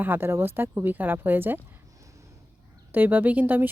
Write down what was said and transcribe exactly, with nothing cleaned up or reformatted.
হাতের অবস্থা খুবই খারাপ হয়ে যায়। তো এইভাবেই কিন্তু আমি।